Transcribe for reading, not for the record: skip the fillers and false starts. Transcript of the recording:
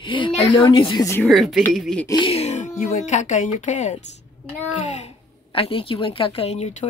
No. I've known you since you were a baby. You went caca in your pants. No. I think you went caca in your toilet.